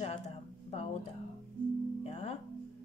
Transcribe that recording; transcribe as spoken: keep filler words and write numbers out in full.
Адам, ба одам. Ja?